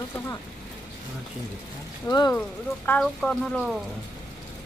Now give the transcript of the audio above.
Có hả? Ừ, lúc cá lúc con thôi rồi.